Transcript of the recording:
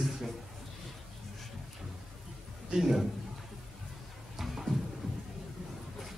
Question. Lynn.